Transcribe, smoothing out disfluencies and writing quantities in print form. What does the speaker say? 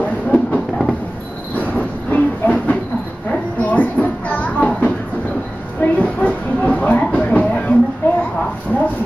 Will not open. Please exit from the first door in the front car. Please put ticket and fare in the fare box located.